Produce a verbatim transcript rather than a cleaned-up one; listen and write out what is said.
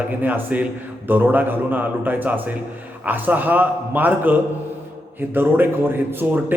दागिने असेल, दरोडा घालून लुटायचा असेल, असा हा मार्ग हे दरोडेखोर, हे चोरटे.